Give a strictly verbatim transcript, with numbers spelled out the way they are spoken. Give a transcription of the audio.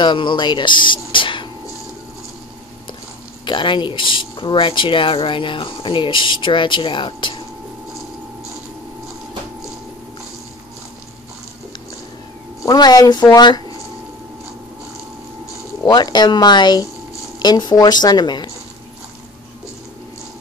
Um, latest. God, I need to stretch it out right now. I need to stretch it out. What am I heading for? What am I in for, Slenderman?